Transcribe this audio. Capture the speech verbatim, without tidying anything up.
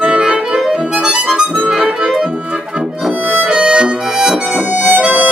(no speech)